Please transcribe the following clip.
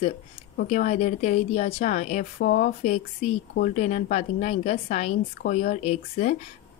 ஓகேவா? இதை எடுத்து எழுதியாச்சா? F of x equal to என்னென்னு பார்த்தீங்கன்னா இங்கே sine square x.